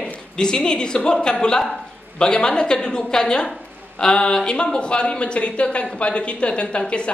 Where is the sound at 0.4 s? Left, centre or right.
Centre.